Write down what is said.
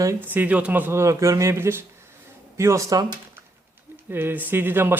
CD otomatik olarak görmeyebilir. BIOS'tan CD'den.